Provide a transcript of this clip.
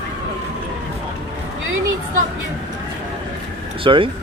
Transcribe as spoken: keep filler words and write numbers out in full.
You need to stop you. Sorry?